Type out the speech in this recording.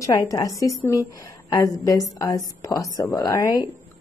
Try to assist me as best as possible, all right?